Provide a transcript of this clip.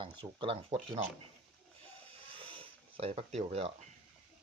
ลังสุกกำลังฟดพี่น้อง ใส่ผักติ้วไปแล้ว